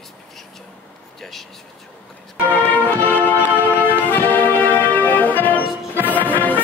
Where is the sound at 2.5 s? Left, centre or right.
Left.